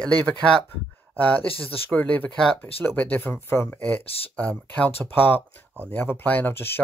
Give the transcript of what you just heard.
Lever cap. This is the screw lever cap. It's a little bit different from its counterpart on the other plane I've just shown.